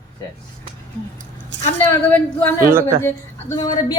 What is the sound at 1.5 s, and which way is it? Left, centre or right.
Speech, right.